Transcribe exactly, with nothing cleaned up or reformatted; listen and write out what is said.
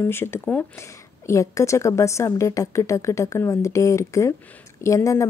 நிமிஷத்துக்கும் எக்கச்சக்க பஸ் அப்படியே டக்கு டக்கு டக்குன்னு வந்துகிட்டே இருக்குது. எந்தெந்த.